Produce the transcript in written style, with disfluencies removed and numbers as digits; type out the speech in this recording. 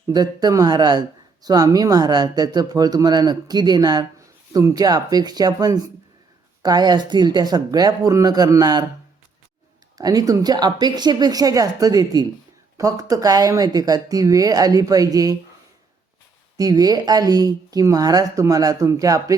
दत्त महाराज, स्वामी महाराज त्याचं फळ तुम्हाला नक्की देणार. तुमच्या अपेक्षा पण काय असतील त्या सगळ्या पूर्ण करणार आणि तुमच्या अपेक्षेपेक्षा जास्त देतील. फक्त काय आहे माहिती आहे का, ती वेळ आली पाहिजे. ती वेळ आली की महाराज तुम्हाला तुमच्या.